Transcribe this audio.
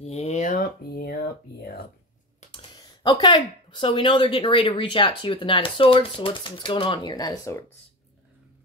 Yep. Okay, so we know they're getting ready to reach out to you with the Knight of Swords. So what's going on here, Knight of Swords?